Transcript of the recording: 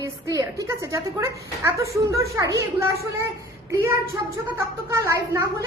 Is clear, ঠিক আছে? যাতে করে এত সুন্দর শাড়ি, এগুলো আসলে ক্লিয়ার, ঝকঝকা তকতকা লাইভ না হলে।